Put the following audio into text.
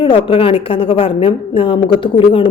ഡോക്ടറെ കാണിക്കാന്നൊക്കെ പറഞ്ഞ് മുഖത്ത് കുരു കാണും.